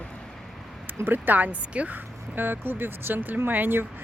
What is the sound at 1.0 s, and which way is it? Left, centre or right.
Speech, right.